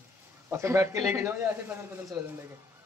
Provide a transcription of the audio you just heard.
ऐसे बैठ के लेके जाऊँ या ऐसे पैदल पैदल चला जाऊँ लेके?